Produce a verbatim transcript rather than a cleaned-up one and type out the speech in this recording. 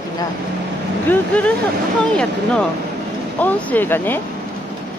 が Google 翻訳の音声がね。